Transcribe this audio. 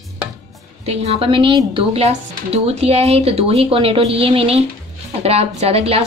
तो यहाँ पर मैंने 2 गिलास दूध लिया है, तो 2 ही कॉर्नेटो लिए मैंने। अगर आप ज़्यादा गिलास